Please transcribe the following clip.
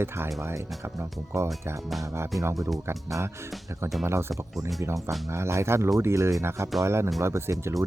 ถ่ายไว้นะครับเนาะผมก็จะมาพาพี่น้องไปดูกันนะ แล้วก็จะมาเล่าสรรพคุณให้พี่น้องฟังนะ หลายท่านรู้ดีเลยนะครับ100% จะรู้